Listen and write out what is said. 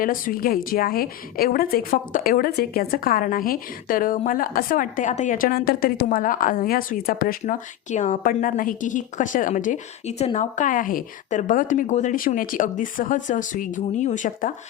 सुई घ्यायची आहे. एवढंच एक, फक्त एवढंच एक याचं कारण आहे. तर मला असं वाटतंय आता याच्यानंतर तरी तुम्हाला ह्या सुईचा प्रश्न की पडणार नाही की ही कशा म्हणजे हिचं नाव काय आहे. तर बघा, तुम्ही गोधडी शिवण्याची अगदी सहज सहज सुई घेऊन येऊ शकता.